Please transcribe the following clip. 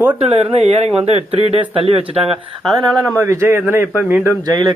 கோர்ட்டுல இருந்து ஹியரிங் வந்து 3 டேஸ் தள்ளி வச்சுட்டாங்க. அதனால நம்ம விஜய் இருந்துன்னு இப்ப மீண்டும் ஜெயிலுக்கு.